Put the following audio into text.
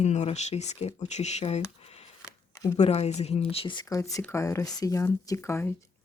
Рашистське очищаю, убираю з Генічеська, відсікаю росіян, тікають.